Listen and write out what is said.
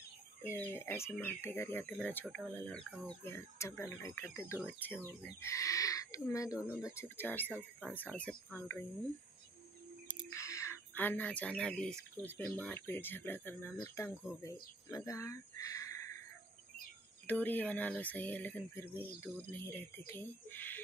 ये ऐसे मारते गरियाते मेरा छोटा वाला लड़का हो गया, झगड़ा लड़ाई करते दो बच्चे हो गए। तो मैं दोनों बच्चे को 4 साल से 5 साल से पाल रही हूँ। आना जाना बीच पड़ोस में मार पीट झगड़ा करना, मैं तंग हो गई। मैं कहा दूरी बना लो सही है, लेकिन फिर भी दूर नहीं रहती थी।